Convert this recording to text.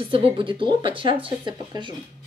Сейчас его будет лопать. Сейчас я покажу.